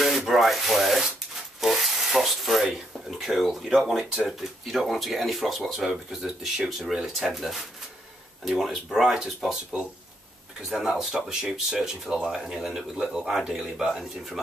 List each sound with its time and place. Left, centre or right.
0.3 s rub: centre
4.3 s speech: centre